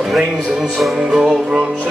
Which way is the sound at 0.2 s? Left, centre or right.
Centre.